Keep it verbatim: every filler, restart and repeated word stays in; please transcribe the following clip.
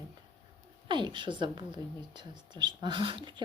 А якщо забули, нічого страшного. Таке.